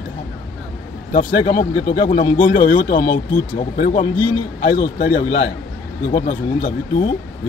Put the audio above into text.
Tafsiri kama kungetokea kuna mgonjwa yoyote wa mahututi wa kupelekwa mjini au hospitali ya wilaya, tungekuwa tunazungumza vitu.